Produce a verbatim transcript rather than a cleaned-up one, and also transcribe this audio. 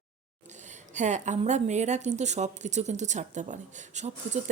হ্যাঁ, আমরা মেয়েরা কিন্তু সব কিছু কিন্তু ছাড়তে পারি, সব কিছু।